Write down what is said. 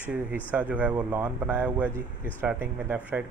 हिस्सा जो है वो लॉन बनाया हुआ है जी स्टार्टिंग में लेफ़्ट साइड।